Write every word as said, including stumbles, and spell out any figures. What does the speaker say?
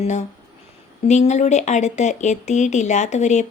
നിങ്ങളുടെ അടുത്ത് എത്തിയിട്ടില്ലാത്തവരെ.